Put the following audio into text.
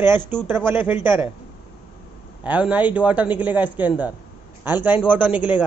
H2AAA filter है, ionised water निकलेगा इसके अंदर, अल्कलाइन वाटर निकलेगा।